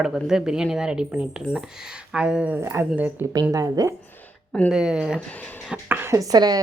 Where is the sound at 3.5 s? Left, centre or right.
Right.